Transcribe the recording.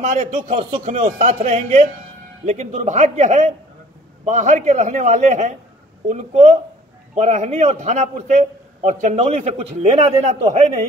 हमारे दुख और सुख में वो साथ रहेंगे। लेकिन दुर्भाग्य है, बाहर के रहने वाले हैं, उनको बरहनी और धानापुर से और चंदौली से कुछ लेना देना तो है नहीं।